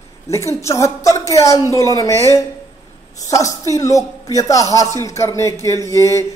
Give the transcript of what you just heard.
लेकिन 74 के आंदोलन में सस्ती लोकप्रियता हासिल करने के लिए